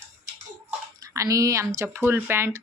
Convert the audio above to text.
आणि आमच्या फुल पॅन्ट.